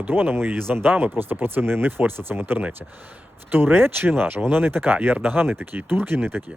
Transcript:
Дронами і зондами, просто про це не форсяться в інтернеті. В Туреччина ж вона не така, і Ердоган не такий, і турки не такі.